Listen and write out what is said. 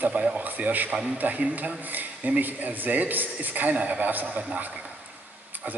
Dabei auch sehr spannend dahinter, nämlich er selbst ist keiner Erwerbsarbeit nachgegangen. Also